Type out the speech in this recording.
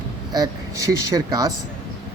এক শিষ্যের কাজ।